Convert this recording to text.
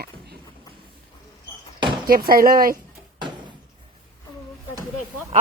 เก็บใส่เลย ก็สิได้พบ